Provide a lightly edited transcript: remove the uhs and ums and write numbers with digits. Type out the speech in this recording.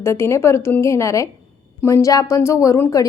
पद्धतीने परतून घेणार आहे. म्हणजे आपण जो वरून कढी.